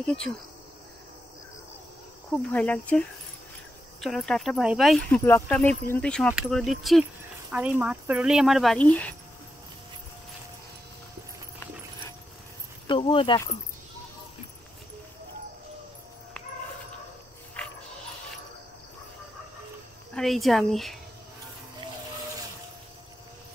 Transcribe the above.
দেখেছো, খুব ভয় লাগছে। চলো tata, bye bye. ব্লগটা আমি এই পর্যন্তই সমাপ্ত করে দিচ্ছি। আর এই মাঠ পেরোলেই আমার বাড়ি, তবুও দেখো। আর এই যে আমি।